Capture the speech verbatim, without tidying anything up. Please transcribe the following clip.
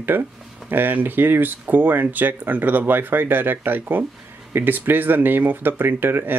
And here you go and check under the Wi-Fi Direct icon. It displays the name of the printer.